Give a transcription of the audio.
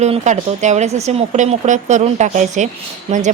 काढतो त्यावेळेस असे मोकळे मोकळे करून टाकायचे, म्हणजे.